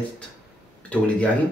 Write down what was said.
بتولد يعني.